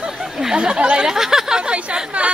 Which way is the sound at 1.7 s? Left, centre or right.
Right.